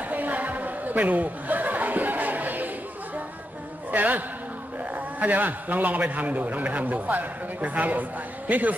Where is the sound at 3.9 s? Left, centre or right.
Right.